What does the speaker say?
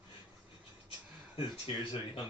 The tears of young.